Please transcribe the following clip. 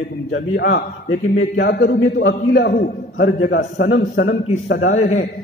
जमीआ, लेकिन मैं क्या करूं, मैं तो अकेला हूँ, हर जगह सनम सनम की सदाएं हैं।